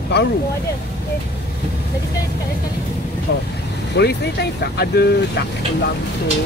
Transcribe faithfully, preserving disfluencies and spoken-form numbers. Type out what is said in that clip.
Baru. Oh, ada. Okay. Lagi sekali, cakap lagi sekali. Oh, boleh saya tanya tak ada tak peluang untuk